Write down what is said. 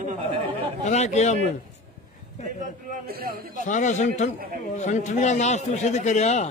करा के हम सारा संगठन का नाश तो सिद्ध करया।